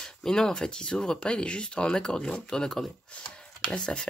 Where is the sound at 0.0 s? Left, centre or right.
Centre.